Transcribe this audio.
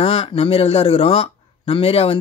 நம்ம ஏரியாவில் தான் இருக்கிறோம். நம்ம ஏரியா வந்து.